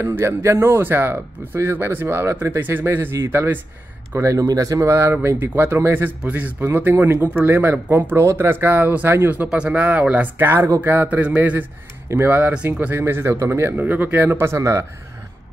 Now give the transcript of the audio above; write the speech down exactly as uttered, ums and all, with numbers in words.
Ya, ya no, o sea, pues tú dices, bueno, si me va a dar treinta y seis meses y tal vez con la iluminación me va a dar veinticuatro meses, pues dices, pues no tengo ningún problema, compro otras cada dos años, no pasa nada, o las cargo cada tres meses y me va a dar cinco o seis meses de autonomía. No, yo creo que ya no pasa nada.